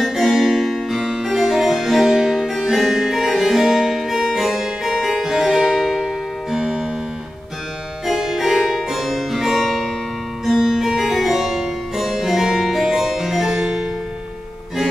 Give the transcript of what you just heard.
(no speech)